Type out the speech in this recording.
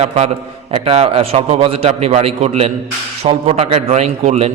আপনার একটা স্বল্প বাজেটে আপনি বাড়ি করলেন, স্বল্প টাকায় ড্রয়িং করলেন।